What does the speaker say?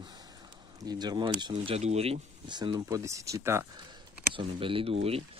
I germogli sono già duri, essendo un po' di siccità sono belli duri.